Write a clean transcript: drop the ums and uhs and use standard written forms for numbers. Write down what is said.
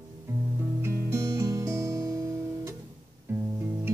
(no speech)